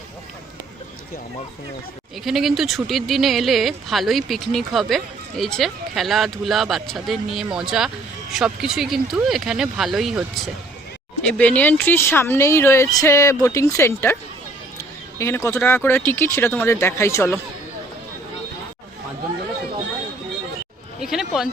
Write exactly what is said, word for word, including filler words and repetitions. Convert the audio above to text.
এখানে কিন্তু ছুটির দিনে এলে ভালোই পিকনিক হবে। এই যে খেলাধুলা, বাচ্চাদের নিয়ে মজা, সব কিছুই কিন্তু এখানে ভালোই হচ্ছে। এই বেনিয়ান ট্রির সামনেই রয়েছে বোটিং সেন্টার। এখানে কত টাকা করে টিকিট সেটা তোমাদের দেখাই, চলো। এখানে।